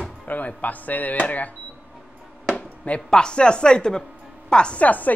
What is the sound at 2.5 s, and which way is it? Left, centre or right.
Chop, left.